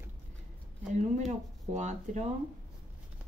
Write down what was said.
El número 4.